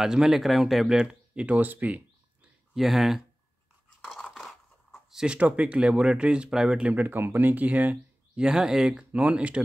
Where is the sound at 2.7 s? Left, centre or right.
Centre.